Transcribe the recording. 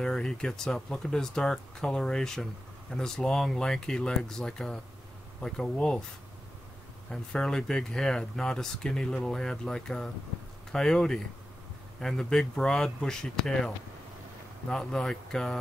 There he gets up. Look at his dark coloration and his long lanky legs like a wolf, and fairly big head, not a skinny little head like a coyote, and the big broad bushy tail, not like